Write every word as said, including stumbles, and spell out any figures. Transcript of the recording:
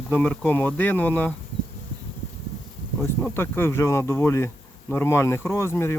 Номерком один вона. Ось, ну, така вже вона доволі нормальних розмірів.